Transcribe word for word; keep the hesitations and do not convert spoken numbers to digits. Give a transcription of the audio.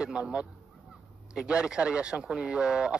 Maalmood ee gaari karaya shan kun iyo.